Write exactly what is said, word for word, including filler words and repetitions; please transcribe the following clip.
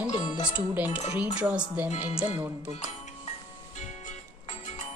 The student redraws them in the notebook.